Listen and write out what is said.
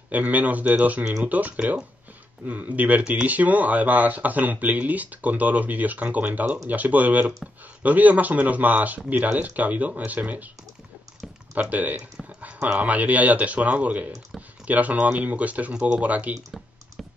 En menos de 2 minutos, creo. Divertidísimo. Además, hacen un playlist con todos los vídeos que han comentado. Y así puedes ver los vídeos más o menos más virales que ha habido ese mes. Aparte de... Bueno, la mayoría ya te suena porque quieras o no, a mínimo que estés un poco por aquí.